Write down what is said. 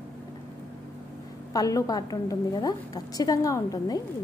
పళ్ళు పార్ట్ ఉంటుంది కదా, ఖచ్చితంగా ఉంటుంది.